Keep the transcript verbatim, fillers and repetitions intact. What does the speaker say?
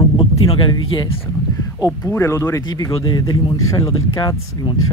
Robottino che avevi chiesto, no? Oppure l'odore tipico de, del limoncello del cazzo, limoncello.